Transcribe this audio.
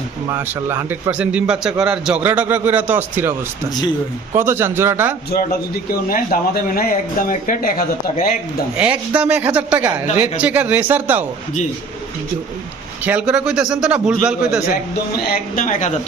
মাশাআল্লাহ, 100% ডিম বাচ্চা করার ঝগড়া টগড়া কইরা তো অস্থির অবস্থা। জি ভাই। কত চান জোড়াটা? জোড়াটা যদি কেউ নেয়, দামাদামি নেয়, একদম এক রেট 1000 টাকা, একদম। একদম 1000 টাকা। রেড একদম 1000। চেকার রেসার তাও? জি। খেয়াল করে কইতাছেন তো, না ভুল ভাল কইতাছেন? একদম একদম 1000।